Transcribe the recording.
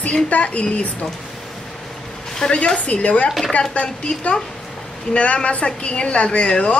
Cinta y listo. Pero yo sí, le voy a aplicar tantito y nada más aquí en el alrededor.